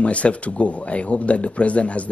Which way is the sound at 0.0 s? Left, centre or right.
Left.